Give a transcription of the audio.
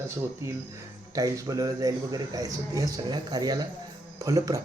होतील, टाईल्स बनवलं जाईल वगैरे काय असेल, या सगळ्या कार्याला फलप्राप्ती.